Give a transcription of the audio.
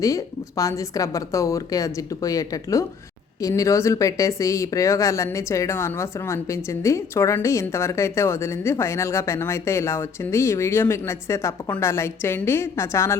Spongy స్క్రబ్బర్తో ఊరికే జిడ్డు పోయేటట్లు. ఎన్ని రోజులు పెట్టేసి ఈ ప్రయోగాలన్నీ చేయడం అనవసరం అనిపించింది. చూడండి, ఇంతవరకు అయితే వదిలింది. ఫైనల్గా పెనం అయితే ఇలా వచ్చింది. ఈ వీడియో మీకు నచ్చితే తప్పకుండా లైక్ చేయండి. నా ఛానల్.